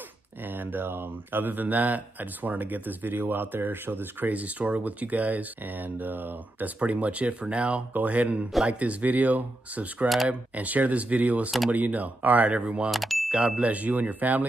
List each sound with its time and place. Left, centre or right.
0.4 s speech: right
4.3 s speech: right
6.8 s speech: right
12.9 s speech: centre
13.6 s speech: right